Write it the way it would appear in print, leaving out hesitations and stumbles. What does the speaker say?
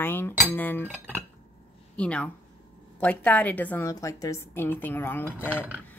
And then, you know, like that, it doesn't look like there's anything wrong with it.